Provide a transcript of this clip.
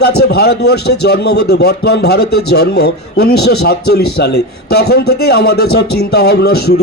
কাছে ভারতবর্ষের জন্ম বোধ, বর্তমান ভারতের জন্ম 1947 সালে, তখন থেকেই আমাদের সব চিন্তা ভাবনা শুরু।